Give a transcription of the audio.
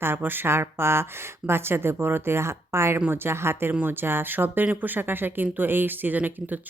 তারপর শারপা, বাচ্চাদের বড়দের পায়ের মোজা, হাতের মোজা, সব ধরনের পোশাক আশাক কিন্তু এই সিজনে কিন্তু।